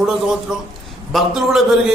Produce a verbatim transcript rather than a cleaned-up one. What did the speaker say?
మూడో సంవత్సరం భక్తులు కూడా పెరిగి.